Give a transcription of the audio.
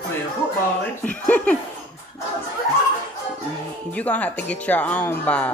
Playing football, ain't you? You're going to have to get your own ball.